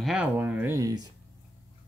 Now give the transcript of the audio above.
Have one of these.